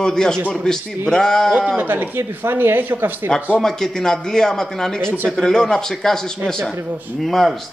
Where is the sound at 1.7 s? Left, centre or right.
Right.